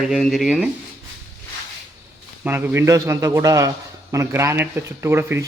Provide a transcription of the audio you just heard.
చేయడం జరిగింది. మనకు విండోస్ అంతా కూడా మన గ్రానైట్ చుట్టూ కూడా ఫినిష్.